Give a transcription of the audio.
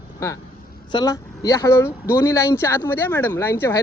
हां, चला या हळूहळू. दोन्ही लाईनच्या आतमध्ये या मॅडम, लाईनच्या बाहेर.